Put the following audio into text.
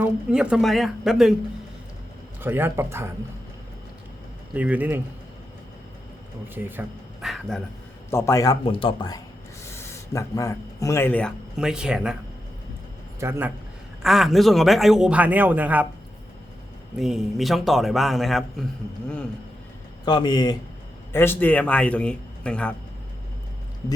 เงียบทำไมอะแป๊บหนึ่ง ขออนุญาตปรับฐาน รีวิวนิดนึง โอเคครับอ่ะได้ละ ต่อไปครับ หมุนต่อไป หนักมาก เมื่อยเลยอะเมื่อยแขนอะการ์ดหนัก อ่ะในส่วนของ Back IO Panel นะครับ นี่มีช่องต่ออะไรบ้างนะครับอื้อหือก็มี HDMI ตรงนี้นะครับ